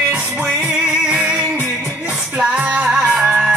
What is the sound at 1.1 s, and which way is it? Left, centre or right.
Music, right.